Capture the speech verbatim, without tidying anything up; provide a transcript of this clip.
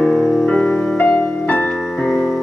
(no speech)